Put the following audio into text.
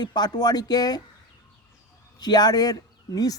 পাটোয়ারিকে চেয়ারের নিচ।